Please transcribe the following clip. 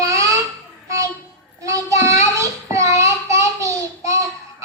My job is protect the people.